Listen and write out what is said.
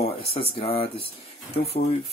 Essas grades. Então foi